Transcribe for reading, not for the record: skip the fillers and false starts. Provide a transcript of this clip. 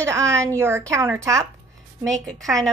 On your countertop, make a kind